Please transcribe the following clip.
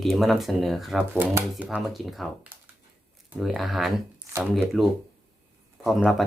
ดีๆมานำเสนอครับผมมื้อนี้สิพามากินข้าว โดยอาหารสำเร็จรูป พร้อมรับประ